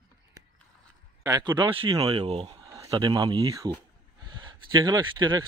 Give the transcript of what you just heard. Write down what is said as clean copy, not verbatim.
A jako další hnojivo tady mám jíchu. V těchto čtyřech